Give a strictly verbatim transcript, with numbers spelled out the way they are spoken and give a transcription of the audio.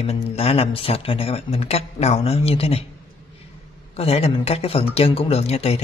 Mình đã làm sạch rồi nè các bạn, mình cắt đầu nó như thế này. Có thể là mình cắt cái phần chân cũng được nha, tùy.